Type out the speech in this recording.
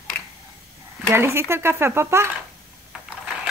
¿Ya le hiciste el café a papá?